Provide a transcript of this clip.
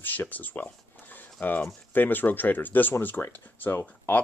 Ships as well. Famous Rogue Traders. This one is great. So